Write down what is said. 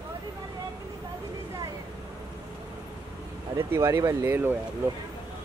अरे तिवारी भाई ले लो यार, लो।